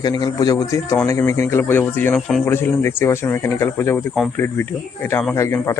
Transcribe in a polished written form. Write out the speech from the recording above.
Mechanical প্রজাপতি। তো অনেকে মেকানিক্যাল প্রজাপতির জন্য ফোন করেছিলেন, দেখতে পাচ্ছেন মেকানিক্যাল প্রজাপতি কমপ্লিট ভিডিও। এটা আমাকে একজন পাঠায়।